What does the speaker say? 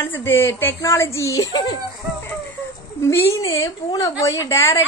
Technology. மீன் பூனை போய் direct.